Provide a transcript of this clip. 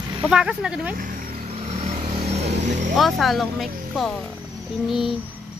Apa akas na kedimai? Oh, Salok Mekko. Ini.